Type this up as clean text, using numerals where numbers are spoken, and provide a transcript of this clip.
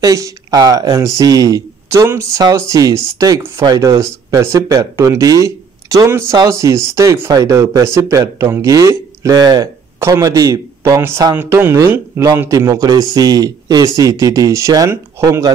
HRNC၊ ၸုမ်း 24 State Fighters 88 တူၼ်ႈတီး၊ ၸုမ်း 24 State Fighter 88 တွင်ႇၵျီး လႄႈ ၶေႃႇမတီႇပွင်သၢင်ႈတူင်ႉၼိုင် လွင်ႈတီႇမူဝ်ႇၶရေႇသီႇ ACTT သျၢၼ်း ႁူမ်ႈၵၼ်